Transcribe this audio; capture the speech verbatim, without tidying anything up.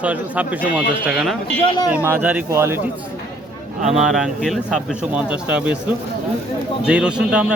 ছাব্বিশশো পঞ্চাশ টাকা না? এই মাঝারি কোয়ালিটি আমার আঙ্কেল ছাব্বিশশো পঞ্চাশ টাকা বেচলো। যেই রসুনটা আমরা।